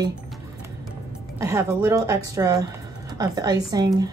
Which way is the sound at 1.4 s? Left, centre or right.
Centre.